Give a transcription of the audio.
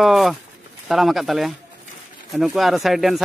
ᱛᱟᱲᱟᱢ ᱟᱠᱟᱫ ᱛᱟᱞᱮᱭᱟ᱾ ᱱᱩᱠᱩ ᱟᱨ ᱥᱟᱭᱤᱰ ᱰᱮᱱᱥᱟᱨ᱾